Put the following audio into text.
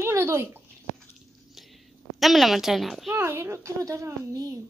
¿Cómo le doy? Dame la manzana. No, yo lo quiero dar a mí.